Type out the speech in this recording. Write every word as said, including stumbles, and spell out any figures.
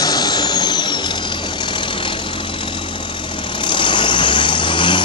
(no speech)